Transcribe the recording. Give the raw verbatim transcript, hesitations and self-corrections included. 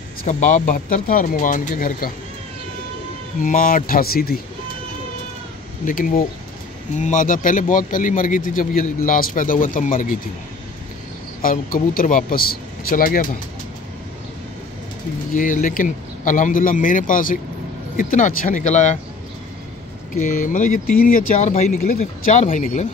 इसका बाप बहत्तर था अरमुगान के घर का, माँ अट्ठासी थी, लेकिन वो मादा पहले बहुत पहले ही मर गई थी। जब ये लास्ट पैदा हुआ तब मर गई थी वो, और कबूतर वापस चला गया था ये। लेकिन अल्हम्दुलिल्लाह मेरे पास इतना अच्छा निकल आया कि मतलब ये तीन या चार भाई निकले थे, चार भाई निकले।